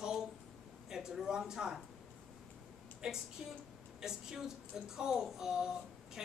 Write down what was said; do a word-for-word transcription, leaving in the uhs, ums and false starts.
Code at the runtime. Execute execute the code uh, can.